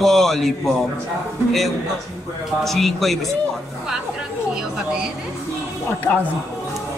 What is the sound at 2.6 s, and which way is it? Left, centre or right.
Speech, centre.